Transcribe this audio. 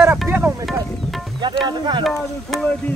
ꯄꯦꯠ ꯂꯥꯎ ꯃꯦꯠꯈꯥꯏ꯫ ꯌꯥꯗꯦ, ꯌꯥꯗꯦ, ꯀꯥꯏꯅꯣ? ꯊꯣꯛꯂꯛꯑꯗꯤ꯫